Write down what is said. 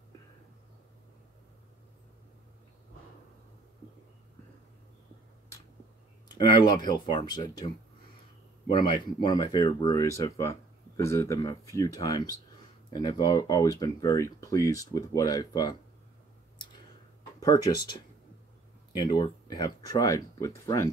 And I love Hill Farmstead too. One of my favorite breweries. I've visited them a few times, and I've always been very pleased with what I've purchased and or have tried with friends.